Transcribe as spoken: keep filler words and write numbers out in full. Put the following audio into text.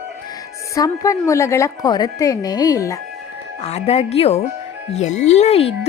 ಸಂಪನ್ಮೂಲಗಳ ಕೊರತೆಯೇ ಇಲ್ಲ. ಆದಾಗ್ಯೂ ಎಲ್ಲ ಇದ್ದು.